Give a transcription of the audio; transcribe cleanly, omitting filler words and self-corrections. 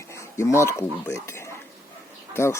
І матку вбити. Так.